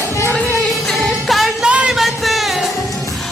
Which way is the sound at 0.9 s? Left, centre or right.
Centre.